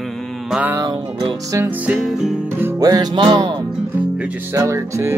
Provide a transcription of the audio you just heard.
Mile Road, Sin City. Where's Mom? Who'd you sell her to?